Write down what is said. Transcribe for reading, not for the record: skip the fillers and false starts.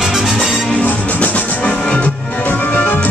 (no speech)